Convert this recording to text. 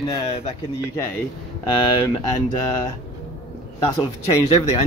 Back in the UK, and that sort of changed everything. I